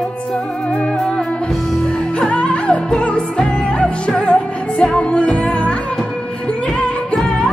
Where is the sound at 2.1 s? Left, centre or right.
Centre.